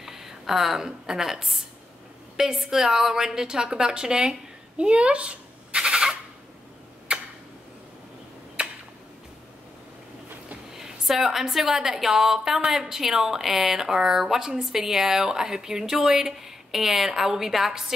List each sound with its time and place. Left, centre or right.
0.0 s a woman's voice: centre
7.1 s tick-tock: right
8.6 s a sound: right
10.7 s a woman's voice: centre